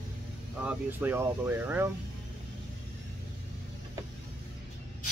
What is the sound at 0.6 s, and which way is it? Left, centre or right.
Speech, centre.